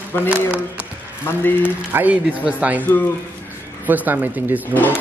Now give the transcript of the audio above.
Paneer, mandi. I eat this first time. Soup. First time I think this noodles.